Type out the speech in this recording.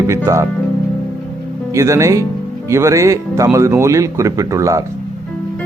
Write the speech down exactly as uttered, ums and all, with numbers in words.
ஜெபித்தார். இதனை இவரே தமது நூலில் குறிப்பிட்டுள்ளார்.